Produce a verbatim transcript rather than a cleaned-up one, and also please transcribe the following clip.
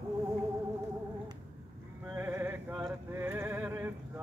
Με καρτέρεψαν.